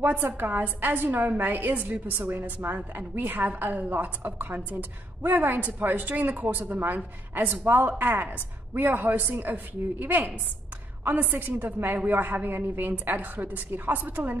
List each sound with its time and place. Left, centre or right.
0.0 s a woman's voice: right